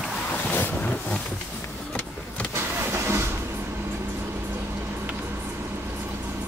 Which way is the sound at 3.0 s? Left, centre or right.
Right.